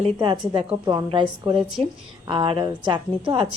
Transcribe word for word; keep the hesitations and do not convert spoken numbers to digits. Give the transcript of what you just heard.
থালিতে আছে দেখো prawn rice করেছি, আর চাটনি তো আছে।